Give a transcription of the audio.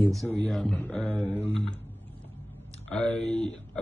So yeah, I.